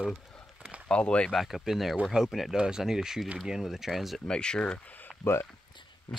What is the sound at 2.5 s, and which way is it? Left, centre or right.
Speech, centre.